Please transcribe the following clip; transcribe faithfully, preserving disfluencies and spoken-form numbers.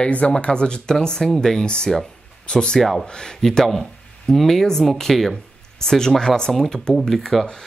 É uma casa de transcendência social. Então, mesmo que seja uma relação muito pública,